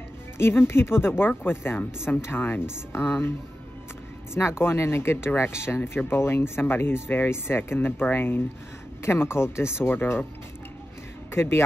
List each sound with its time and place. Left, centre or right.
0.4 s speech: left
4.4 s speech: left
11.3 s speech: left